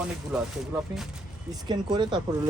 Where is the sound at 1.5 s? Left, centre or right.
Centre.